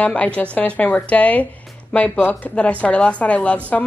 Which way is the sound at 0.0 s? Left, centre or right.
Centre.